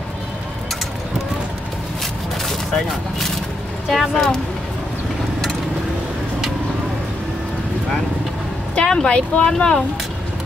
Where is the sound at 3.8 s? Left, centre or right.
Centre.